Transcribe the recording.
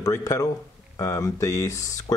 Brake pedal, the square